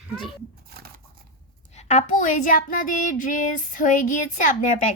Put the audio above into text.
জি আপু, এই যে আপনাদের ড্রেস হয়ে গিয়েছে, আপনারা প্যাক।